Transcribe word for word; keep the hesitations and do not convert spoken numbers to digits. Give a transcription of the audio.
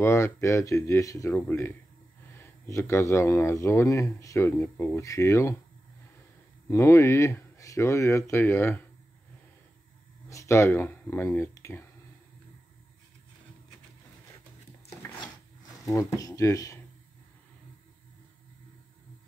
два, пять и десять рублей. Заказал на Озоне, сегодня получил. Ну и все это я ставил монетки. Вот здесь.